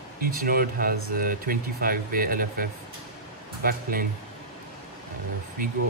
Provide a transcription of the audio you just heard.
Each node has a 25 bay LFF backplane, Figo